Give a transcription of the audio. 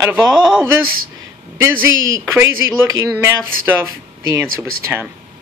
Out of all this busy, crazy-looking math stuff, the answer was 10.